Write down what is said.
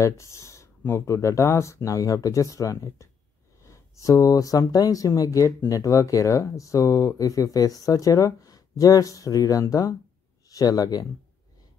Let's move to the task. Now you have to just run it. So sometimes you may get network error. So if you face such error, just rerun the shell again.